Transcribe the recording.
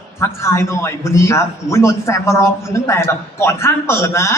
ทักทายหน่อยวันนี้ ครับ โอ้ยนนท์แฟนมารอคุณตั้งแต่แบบก่อนห้างเปิดนะ